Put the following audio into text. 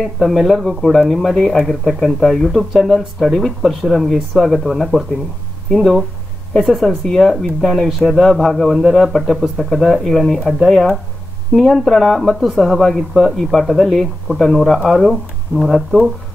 ತಮ್ಮೆಲ್ಲರಿಗೂ ಕೂಡ ನಿಮ್ಮದೇ ಆಗಿರ್ತಕ್ಕಂಥ YouTube channel study with ಪರಶುರಾಮ್ಗೆ ಸ್ವಾಗತವನ್ನು ಕೊಡ್ತೀನಿ. ಇಂದು SSLCಯ ವಿಜ್ಞಾನ ವಿಷಯದ ಭಾಗ 1ರ ಪಠ್ಯಪುಸ್ತಕದ 7ನೇ ಅಧ್ಯಾಯ ನಿಯಂತ್ರಣ ಮತ್ತು ಸಹಭಾಗಿತ್ವ ಈ ಪಾಠದಲ್ಲಿ ಪುಟ 106, 110.